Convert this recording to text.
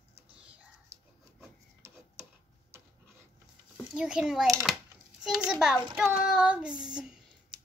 You can write things about dogs.